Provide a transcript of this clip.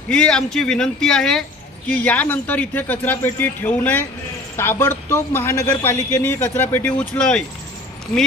ही आमची विनंती आहे की यानंतर इथे कचरापेटी ठेवू नये. ताबडतोब महानगरपालिकेने कचरापेटी उचलावी. मी.